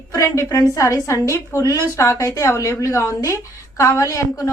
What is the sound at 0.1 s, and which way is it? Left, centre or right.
Speech, left.